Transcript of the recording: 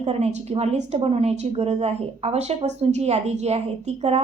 करण्याची किंवा लिस्ट बनवण्याची गरज आहे. आवश्यक वस्तूंची यादी जी आहे ती करा.